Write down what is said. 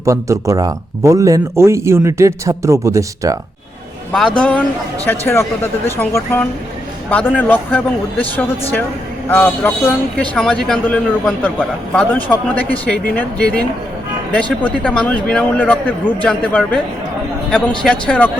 রূপান্তর করা, বললেন ওই ইউনিটের ছাত্র উপদেষ্টা। বাঁধন স্বেচ্ছায় রক্তদাতাদের সংগঠন। বাঁধনের লক্ষ্য এবং উদ্দেশ্য হচ্ছে রক্তদানকে সামাজিক আন্দোলনে রূপান্তর করা। বাঁধন স্বপ্ন দেখে সেই দিনের, যেদিন দেশের প্রতিটা মানুষ বিনামূল্যে রক্তের গ্রুপ জানতে পারবে এবং স্বেচ্ছায় রক্ত।